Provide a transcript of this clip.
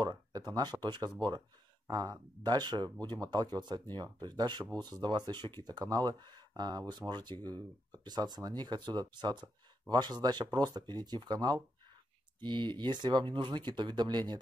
Это наша точка сбора. Дальше будем отталкиваться от нее. То есть дальше будут создаваться еще какие-то каналы, вы сможете подписаться на них, отсюда отписаться. Ваша задача просто перейти в канал. И если вам не нужны какие-то уведомления,